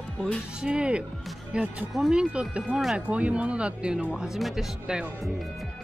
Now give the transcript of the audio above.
美味しい。いや、チョコミントって本来こういうものだっていうのを初めて知ったよ。